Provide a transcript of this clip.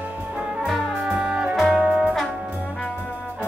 (no speech)